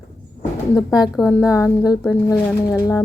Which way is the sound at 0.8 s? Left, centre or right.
Centre.